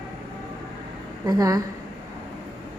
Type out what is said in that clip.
นะคะ